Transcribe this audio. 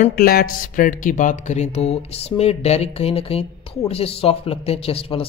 Front lat spread की बात करें तो इसमें डेरिक कहीं ना कहीं थोड़े से सॉफ्ट लगते हैं चेस्ट वाला।